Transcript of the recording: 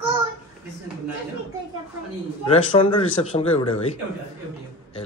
Restaurant र रिसेप्सनको एउटै हो है?